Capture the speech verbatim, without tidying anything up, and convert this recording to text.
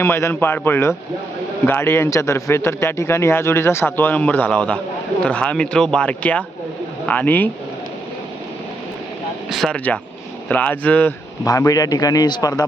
मैदान पार पडलं गाडे यांच्यातर्फे, तर त्या ठिकाणी ह्या जोडीचा सातवा नंबर झाला होता. तर हा मित्र बारक्या आणि सर्जा. तर आज भांबेड या ठिकाणी स्पर्धा.